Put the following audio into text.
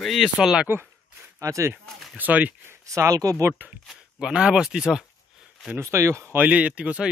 पुरै सल्लाहको चाहिँ सरी सालको बोट घना बस्ती छ। हेर्नुहोस् त, यो अहिले यतिको छ।